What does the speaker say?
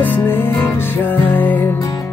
Glistening shine.